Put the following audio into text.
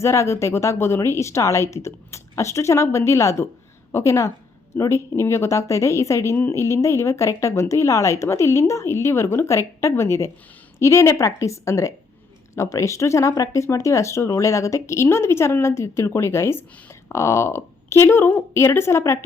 ಆಗುತ್ತೆ, ಗೊತ್ತಾಗ್ಬೋದು ನೋಡಿ. ಇಷ್ಟು ಆಳಾಯ್ತಿತ್ತು, ಅಷ್ಟು ಚೆನ್ನಾಗಿ ಬಂದಿಲ್ಲ ಅದು, ಓಕೆನಾ? ನೋಡಿ, ನಿಮಗೆ ಗೊತ್ತಾಗ್ತಾ ಇದೆ. ಈ ಸೈಡ್ ಇಲ್ಲಿಂದ ಇಲ್ಲಿವರೆಗೆ ಕರೆಕ್ಟಾಗಿ ಬಂತು, ಇಲ್ಲಿ ಹಾಳಾಯಿತು. ಮತ್ತು ಇಲ್ಲಿಂದ ಇಲ್ಲಿವರೆಗೂ ಕರೆಕ್ಟಾಗಿ ಬಂದಿದೆ. ಇದೇನೇ ಪ್ರಾಕ್ಟೀಸ್ ಅಂದರೆ. ನಾವು ಎಷ್ಟು ಚೆನ್ನಾಗಿ ಪ್ರಾಕ್ಟೀಸ್ ಮಾಡ್ತೀವಿ ಅಷ್ಟು ಒಳ್ಳೇದಾಗುತ್ತೆ. ಇನ್ನೊಂದು ವಿಚಾರನ ತಿಳ್ಕೊಳ್ಳಿ ಗೈಸ್, ಕೆಲವರು ಎರಡು ಸಲ ಪ್ರಾಕ್ಟೀಸ್.